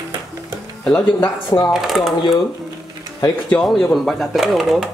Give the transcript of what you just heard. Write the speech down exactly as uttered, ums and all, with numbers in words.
ឥឡូវយើងដាក់ស្ងោរខ្យងយើងហើយខ្យងយើងមិនបាច់ដាក់ទឹកទេបងប្អូន។